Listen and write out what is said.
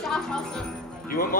You want